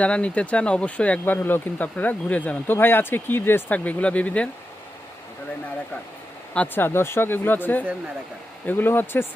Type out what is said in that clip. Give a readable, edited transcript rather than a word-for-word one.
যারা নিতে চান অবশ্যই একবার হলেও কিন্তু আপনারা ঘুরে যাবেন। তো ভাই, আজকে কি ড্রেস থাকবে এগুলো বেবিদের? আচ্ছা দর্শক, এগুলো হচ্ছে।